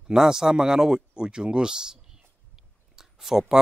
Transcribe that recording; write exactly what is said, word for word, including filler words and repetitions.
Na ase amang'ana uchunguzi for.